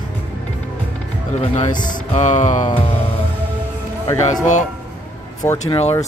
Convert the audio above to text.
That'd have been nice. All right, guys. Well, $14.